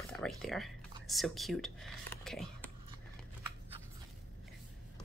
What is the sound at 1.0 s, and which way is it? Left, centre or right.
Speech, centre.